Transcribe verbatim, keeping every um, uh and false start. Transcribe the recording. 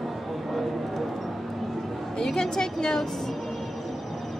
And you can take notes.